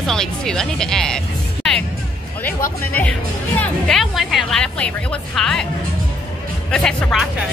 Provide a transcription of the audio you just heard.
It's only two. I need to ask. Hey. Oh, they welcome in there. That one had a lot of flavor. It was hot. It had sriracha.